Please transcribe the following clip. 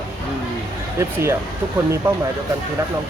อืม FC อ่ะทุกคนมีเป้าหมายเดียวกันคือรักน้อง